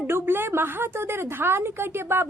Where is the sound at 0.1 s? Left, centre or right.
Right.